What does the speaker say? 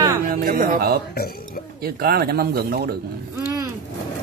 Mới hợp. Chứ có mà chấm mắm gừng đâu có được. Ừ.